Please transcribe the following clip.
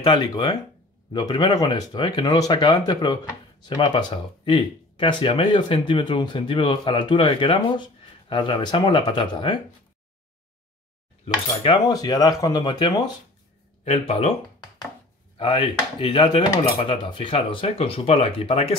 Metálico, ¿eh? Lo primero con esto, ¿eh? Que no lo sacaba antes, pero se me ha pasado. Y casi a medio centímetro, un centímetro, a la altura que queramos, atravesamos la patata, ¿eh? Lo sacamos y ahora es cuando metemos el palo. Ahí. Y ya tenemos la patata, fijaros, ¿eh? Con su palo aquí. ¿Para qué